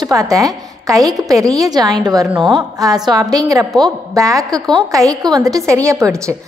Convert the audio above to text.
பார்த்தேன், கைக்கு பெரிய ஜாயிண்ட் வரணும். ஸோ அப்படிங்கிறப்போ பேக்குக்கும் கைக்கும் வந்துட்டு சரியாக போயிடுச்சு.